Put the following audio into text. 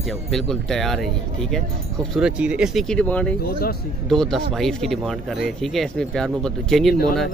बिल्कुल तैयार है जी, ठीक है, खूबसूरत चीज़ है। इसकी की डिमांड है? 2.10। 2.10 भाई इसकी डिमांड कर रहे हैं, ठीक है। इसमें प्यार मोहब्बत जेन्युइन मोना है।